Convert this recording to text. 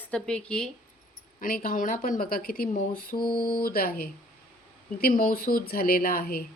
मस्तपैकी. आणि घावणा पण बघा किती मौसूद आहे, किती मौसूद झालेला आहे.